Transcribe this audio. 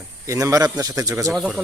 এই নাম্বারে আপনার সাথে যোগাযোগ করবেন।